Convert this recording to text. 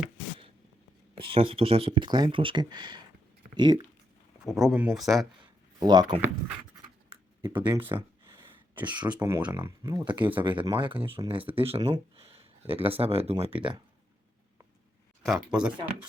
Зараз тут уже все підклеїмо трошки. І обробимо все лаком. І подивимося, чи щось поможе нам. Ну, такий оце вигляд має, звісно, не естетично, ну, як для себе, я думаю, піде. Так,